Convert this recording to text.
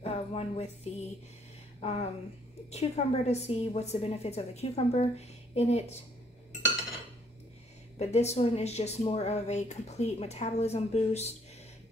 One with the cucumber to see what's the benefits of the cucumber in it. But this one is just more of a complete metabolism boost.